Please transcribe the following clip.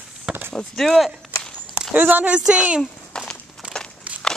Let's do it. Who's on whose team?